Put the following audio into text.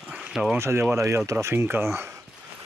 La vamos a llevar ahí a otra finca.